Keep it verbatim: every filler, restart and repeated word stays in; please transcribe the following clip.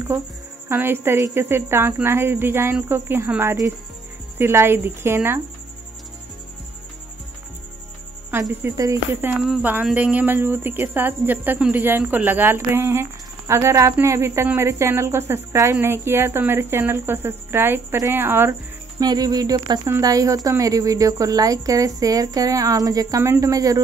को हमें इस तरीके से टाँकना है इस डिज़ाइन को कि हमारी सिलाई दिखे ना। अब इसी तरीके से हम बांध देंगे मजबूती के साथ जब तक हम डिज़ाइन को लगा रहे हैं। अगर आपने अभी तक मेरे चैनल को सब्सक्राइब नहीं किया तो मेरे चैनल को सब्सक्राइब करें और मेरी वीडियो पसंद आई हो तो मेरी वीडियो को लाइक करें, शेयर करें और मुझे कमेंट में ज़रूर।